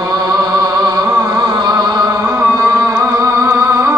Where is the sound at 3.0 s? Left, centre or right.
Right.